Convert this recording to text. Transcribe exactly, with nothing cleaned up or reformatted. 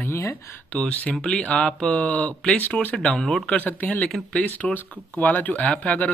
नहीं है तो सिंपली आप प्ले स्टोर से डाउनलोड कर सकते हैं, लेकिन प्ले स्टोर वाला जो ऐप है अगर।